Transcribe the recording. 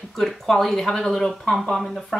good quality. They have like a little pom-pom in the front.